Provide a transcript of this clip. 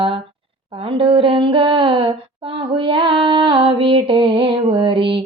पांडुरंग पाहूया विटेवरी.